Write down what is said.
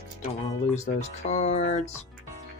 Don't want to lose those cards.